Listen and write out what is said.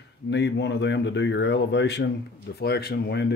Need one of them to do your elevation, deflection, windage.